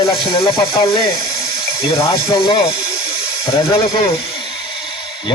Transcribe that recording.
లక్షల ఇళ్ల పట్టాలని ఈ రాష్ట్రంలో ప్రజలకు.